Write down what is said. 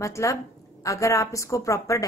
मतलब अगर आप इसको प्रॉपर।